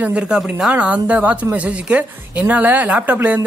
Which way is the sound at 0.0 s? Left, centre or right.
Right.